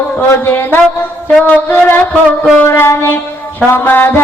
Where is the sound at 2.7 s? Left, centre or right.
Left.